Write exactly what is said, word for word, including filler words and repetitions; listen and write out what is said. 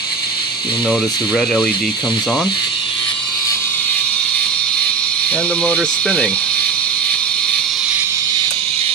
You'll notice the red L E D comes on and the motor's spinning.